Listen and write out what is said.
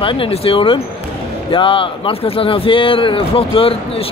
Enn einu stigunum. Já, markvarslan hjá þér, flott vörn.